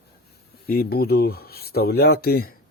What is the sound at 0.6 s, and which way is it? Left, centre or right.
Speech, left.